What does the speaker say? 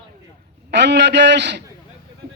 Bangladesh.